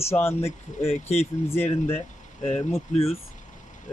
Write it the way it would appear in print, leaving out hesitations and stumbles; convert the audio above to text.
Şu anlık keyfimiz yerinde, mutluyuz.